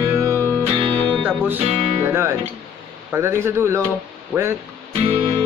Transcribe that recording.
Tapos, ganon. Pagdating sa dulo, when.